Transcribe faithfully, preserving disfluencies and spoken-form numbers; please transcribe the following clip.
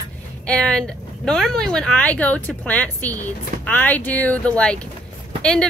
And normally when I go to plant seeds, I do the like individual.